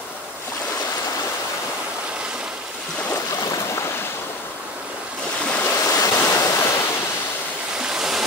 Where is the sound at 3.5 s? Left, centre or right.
Left.